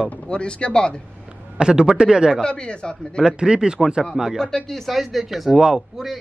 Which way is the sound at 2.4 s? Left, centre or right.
Left.